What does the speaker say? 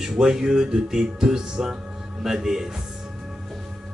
Joyeux de tes deux seins, ma déesse.